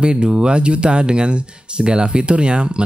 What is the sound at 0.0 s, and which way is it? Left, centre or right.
Speech, right.